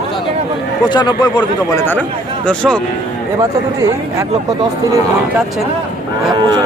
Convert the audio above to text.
95 পর্যন্ত বলে, তাই না? দর্শক, এ বাচ্চা দুটি 1,10,000 তিনি দাম চাচ্ছেন।